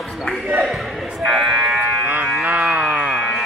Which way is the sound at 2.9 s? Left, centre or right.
Centre.